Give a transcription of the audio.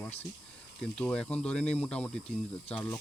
পারছি, কিন্তু এখন ধরে নেই মোটামুটি 3-4 লক্ষ।